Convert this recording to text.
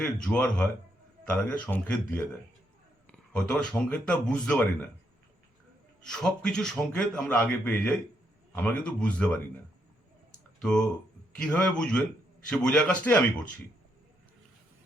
জোয়ার হয় তার আগে সংকেত দিয়ে দেয়। হয়তো আমরা সংকেতটা বুঝতে পারি না, সব কিছু সংকেত আমরা আগে পেয়ে যাই, আমরা কিন্তু বুঝতে পারি না। তো কীভাবে বুঝবেন, সে বোঝার কাজটাই আমি করছি।